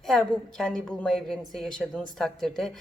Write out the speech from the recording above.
Eğer bu kendi bulma evrenizi yaşadığınız takdirde.